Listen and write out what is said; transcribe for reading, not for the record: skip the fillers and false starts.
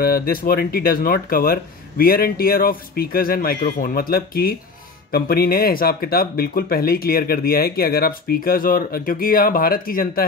This warranty does not cover wear and tear of speakers and microphone. मतलब कि company ने हिसाब किताब बिल्कुल पहले ही क्लियर कर दिया है कि अगर आप स्पीकर्स और, क्योंकि यहाँ भारत की जनता।